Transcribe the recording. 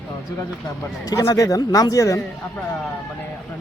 যোগাযোগ নাম্বার নাই। ঠিকানা দিয়ে দেন, নাম দিয়ে দেন। আপনার মানে আপনার।